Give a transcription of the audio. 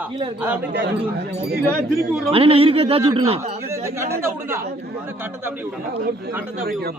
அதை அப்படியே தேய்ச்சி விடுங்க. அண்ணா இருக்க தேய்ச்சி விட்டுருண்ணே. இந்த கட்டத்தை விடுங்க. இந்த கட்டத்தை அப்படியே விடுங்க. கட்டத்தை அப்படியே விடுங்க.